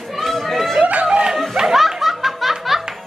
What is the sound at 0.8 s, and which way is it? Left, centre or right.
Snicker, right.